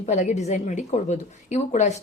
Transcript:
ಆಗಿ ಡಿಸೈನ್ ಮಾಡಿ ಕೊಡ್ಬೋದು. ಇವು ಕೂಡ ಅಷ್ಟೇ.